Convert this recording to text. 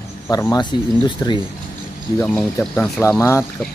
Farmasi Industri juga mengucapkan selamat.